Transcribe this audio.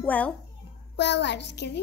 Well, I was giving.